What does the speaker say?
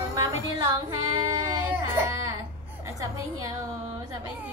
มาไม่ได้ร้องไห้ค่ะ จับให้เฮียโอจับให้เฮีย